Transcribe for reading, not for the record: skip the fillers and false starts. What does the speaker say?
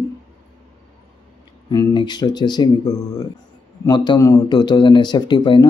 And next వచ్చేసి మీకు మొత్తం 2000 SFT పైన.